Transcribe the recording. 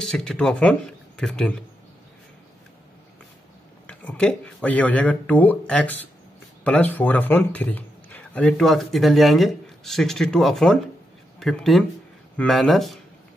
62/15। Okay, और ये हो जाएगा 2x plus 4/3। अब ये 2x इधर ले आएंगे, 62/15 माइनस।